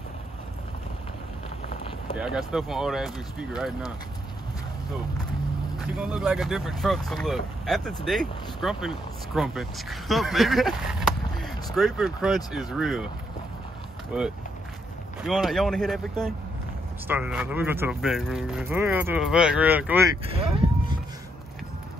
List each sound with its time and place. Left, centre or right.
2.1 s speech: centre
5.8 s speech: centre
14.1 s speech: centre
20.3 s cattle: centre